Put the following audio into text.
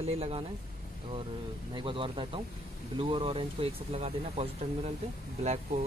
लगाना है। और मैं एक बार दोबारा बताता हूँ, ब्लू और ऑरेंज को एक साथ लगा देना पॉजिटिव टर्मिनल पे, ब्लैक को।